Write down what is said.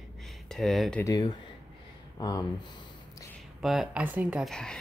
to do. But I think I've